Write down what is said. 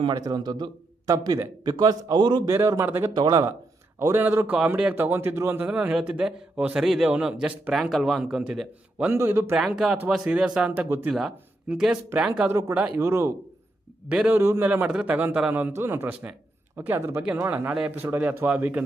ಮಾಡ್ತಿರೋವಂಥದ್ದು ತಪ್ಪಿದೆ. Because ಅವರು ಬೇರೆಯವ್ರು ಮಾಡಿದಾಗ ತೊಗೊಳಲ್ಲ. ಅವ್ರೇನಾದರೂ ಕಾಮಿಡಿಯಾಗಿ ತೊಗೊತಿದ್ರು ಅಂತಂದರೆ ನಾನು ಹೇಳ್ತಿದ್ದೆ, ಓ ಸರಿ ಇದೆ, ಅವನು ಜಸ್ಟ್ ಪ್ರ್ಯಾಂಕ್ ಅಲ್ವಾ ಅನ್ಕೊಂತಿದ್ದೆ. ಒಂದು ಇದು ಪ್ರ್ಯಾಂಕಾ ಅಥವಾ ಸೀರಿಯಸ್ಸಾ ಅಂತ ಗೊತ್ತಿಲ್ಲ. In case prank ಆದರೂ ಕೂಡ ಇವರು ಬೇರೆಯವ್ರು ಇವ್ರ ಮೇಲೆ ಮಾಡಿದ್ರೆ ತಗೊಂತಾರ ಅನ್ನೋಂಥದ್ದು ನನ್ನ ಪ್ರಶ್ನೆ. ಓಕೆ, ಅದ್ರ ಬಗ್ಗೆ ನೋಡೋಣ ನಾಳೆ ಎಪಿಸೋಡಲ್ಲಿ ಅಥವಾ ವೀಕೆಂಡ್.